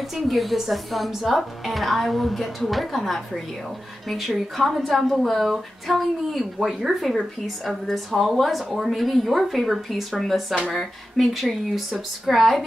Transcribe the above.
Give this a thumbs up and I will get to work on that for you. Make sure you comment down below telling me what your favorite piece of this haul was, or maybe your favorite piece from the summer. Make sure you subscribe.